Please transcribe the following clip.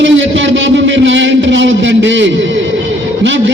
చెప్పాడు, బాబు మీరు నా ఇంటి రావద్దండి, నాకు.